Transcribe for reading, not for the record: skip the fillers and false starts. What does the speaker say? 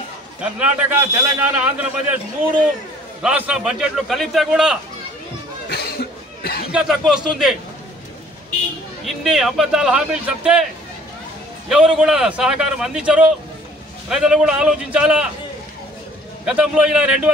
కర్ణాటక, తెలంగాణ, ఆంధ్రప్రదేశ్ మూడు రాష్ట్ర బడ్జెట్లు కలిపితే కూడా ఇంకా తక్కువ వస్తుంది. ఇన్ని అబద్ధాల హామీలు చెప్తే ఎవరు కూడా సహకారం అందించరు. ప్రజలు కూడా ఆలోచించాలా. గతంలో ఇలా రెండు